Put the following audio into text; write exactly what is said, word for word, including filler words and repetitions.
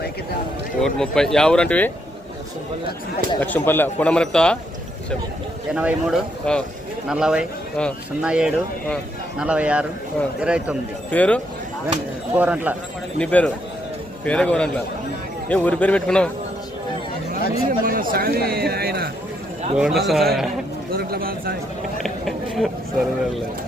ఒకటి ముప్పై. Yeah ఊరంటివి? లక్ష్మంపల్లె. Phone number చెప్తావా? చెప్పు. ఎనభై మూడు ఆ, నలభై ఆ, సున్నా ఏడు ఆ. నలభై ఆరు ఆ. ఇరవై తొమ్మిది. పేరు? గోరంట్ల. నీ పేరు? పేరే గోరంట్ల. ఏ ఊరి పేరు పెట్టుకున్నావు? గోరంట్ల. సరే.